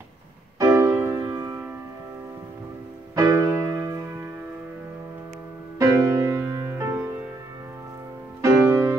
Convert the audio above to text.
(no speech)